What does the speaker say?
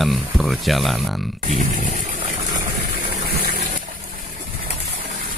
Perjalanan ini.